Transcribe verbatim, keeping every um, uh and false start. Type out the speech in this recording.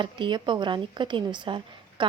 भारतीय पौराणिक कथेनुसार.